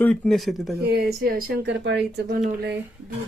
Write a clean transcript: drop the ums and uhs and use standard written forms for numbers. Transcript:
Sweetness येते त्याच्यात. हे शंकरपाळीचं बनवलंय दूध.